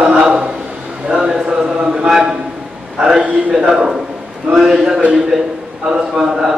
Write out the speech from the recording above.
Nelaaɗo sallallahu alaihi wasallam ɓe maaki, haray yimɓe tato, nooneeji tato yimɓe, Allah subhanahu wa ta'ala.